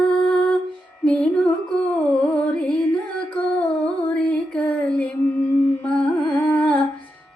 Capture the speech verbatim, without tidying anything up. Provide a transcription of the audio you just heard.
నేను కోరిన కోరికలిమ్మ.